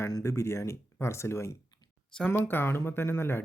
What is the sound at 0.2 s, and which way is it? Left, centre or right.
Speech, left.